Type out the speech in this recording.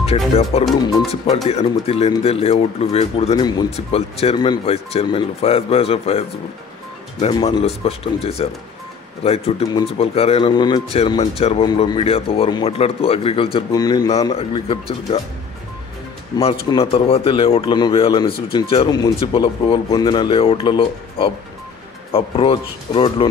State వ్యాపారులు municipality అనుమతి లేనిదే లేఅవుట్లు వేయకూడదని municipal chairman, vice చైర్మన్లు ఫయాజ్ బాషా, ఫయాజ్ రెహమాన్లు స్పష్టం చేశారు. రాయచోటి మున్సిపల్ కార్యాలయంలోని చైర్మన్ చర్మంలో మీడియాతో వారు మాట్లాడుతూ అగ్రికల్చర్ భూమిని నాన్ అగ్రికల్చర్గా మార్చుకున్న తర్వాతే లేఅవుట్లను వేయాలని సూచించారు. మున్సిపల్ అప్రూవల్ పొందిన లేఅవుట్లలో అప్రోచ్ రోడ్లు.